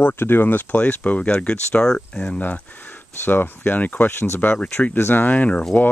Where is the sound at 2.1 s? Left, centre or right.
Left.